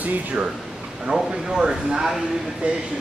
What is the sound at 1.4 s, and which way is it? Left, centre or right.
Speech, centre.